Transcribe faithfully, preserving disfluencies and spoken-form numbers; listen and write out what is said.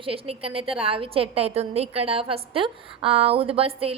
చేసిన ఇక్కడనైతే రావి చెట్టు అవుతుంది. ఇక్కడ ఫస్ట్ ఊదిబస్తీలు.